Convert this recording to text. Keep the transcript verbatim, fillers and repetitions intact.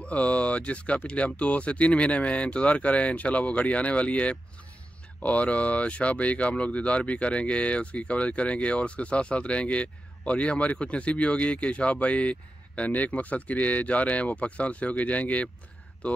जिसका पिछले हम दो से तीन महीने में इंतज़ार करें, इंशाअल्लाह वो घड़ी आने वाली है। और शाह भाई का हम लोग दीदार भी करेंगे, उसकी कवरेज करेंगे और उसके साथ साथ रहेंगे। और ये हमारी खुशनसीबी होगी कि शाह भाई नेक मकसद के लिए जा रहे हैं, वो पाकिस्तान से होके जाएंगे। तो।